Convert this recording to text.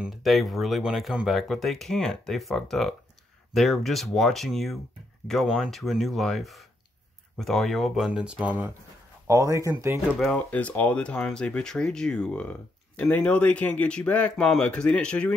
They really want to come back, but they can't. They fucked up. They're just watching you go on to a new life with all your abundance, mama. All they can think about is all the times they betrayed you. And they know they can't get you back, mama, because they didn't show you.